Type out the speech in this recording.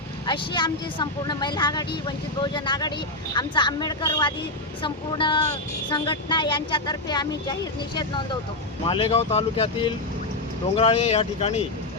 अशी आमची संपूर्ण महिला आघाडी, वंचित बहुजन आघाडी, आमचा आंबेडकरवादी संपूर्ण संघटना यांच्यातर्फे आम्ही जाहीर निषेध नोंदवतो. मालेगाव तालुक्यातील डोंगराळे या ठिकाणी.